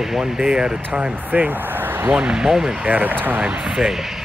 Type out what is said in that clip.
One day at a time thing, one moment at a time thing.